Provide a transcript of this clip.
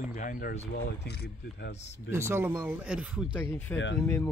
Behind there as well, I think it has been. Dat is allemaal erfgoed dat je in feite niet meer.